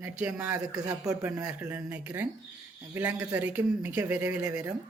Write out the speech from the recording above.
நிச்சயமாக அதுக்கு சப்போர்ட் பண்ணுவார்கள்னு நினைக்கிறேன். விலங்கு துறைக்கும் மிக விரைவில் வரும்.